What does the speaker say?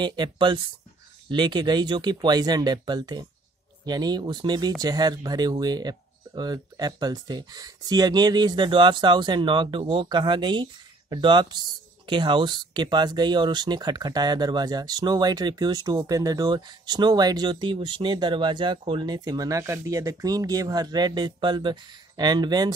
Apples लेके गई जो कि पॉइजनड एप्पल थे, यानी उसमें भी जहर भरे हुए एप्पल्स थे। She again reached the dwarf's house and knocked. वो कहाँ गई? ड्वार्फ्स के हाउस के पास गई और उसने खटखटाया दरवाज़ा। Snow White refused to open the door. Snow White जो थी उसने दरवाज़ा खोलने से मना कर दिया। The queen gave her red apple and when